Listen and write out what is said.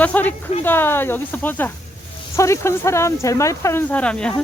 소리 큰가 여기서 보자. 소리 큰 사람 제일 많이 파는 사람이야.